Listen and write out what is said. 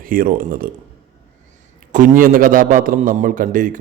Hero എന്നത്. കുഞ്ഞി എന്ന കഥാപാത്രം നമ്മൾ കണ്ടിരിക്കും.